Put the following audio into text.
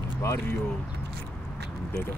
Barrio de.